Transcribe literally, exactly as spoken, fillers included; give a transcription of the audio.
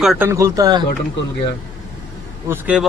Curtain खुलता है, curtain खुल गया। उसके बाद।